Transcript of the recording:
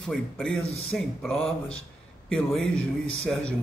Foi preso sem provas pelo ex-juiz Sérgio.